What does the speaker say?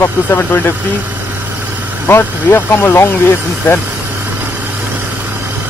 Up to 720p, but we have come a long way since then.